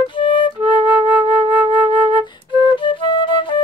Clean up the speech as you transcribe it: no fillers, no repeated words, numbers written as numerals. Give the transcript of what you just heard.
(no speech)